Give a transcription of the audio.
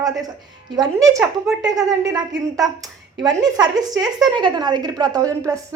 ఇవన్నీ చెప్పబట్టే కదండి నాకు ఇంత, ఇవన్నీ సర్వీస్ చేస్తేనే కదా నా దగ్గర ఇప్పుడు ఆ 1000 ప్లస్.